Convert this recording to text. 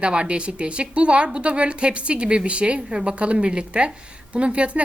Var değişik değişik. Bu var. Bu da böyle tepsi gibi bir şey. Şöyle bakalım birlikte. Bunun fiyatı ne?